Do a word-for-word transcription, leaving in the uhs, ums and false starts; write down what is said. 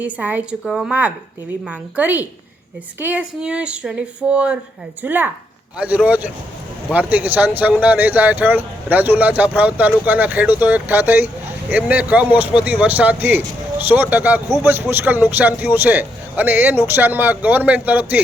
સહાય ચૂકવવામાં આવે તેવી માંગ કરી. S K S news twenty four, Rajula. આજ રોજ ભારતીય કિસાન સંઘના નેજા હેઠળ રાજુલા જાફરાબાદ તાલુકાના ખેડૂતો એકઠા થઈ એમને કમોસમી વરસાદથી સો ટકા ખૂબ જ પુષ્કળ નુકસાન થયું છે અને એ નુકસાનમાં ગવર્મેન્ટ તરફથી.